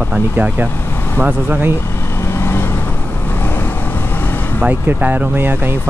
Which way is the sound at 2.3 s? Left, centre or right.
Left.